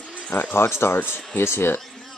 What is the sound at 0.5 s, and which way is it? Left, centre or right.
Speech, left.